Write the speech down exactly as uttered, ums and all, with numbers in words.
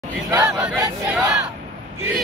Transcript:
I dla Patrycja!